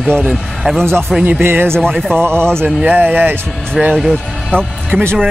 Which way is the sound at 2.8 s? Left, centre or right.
Right.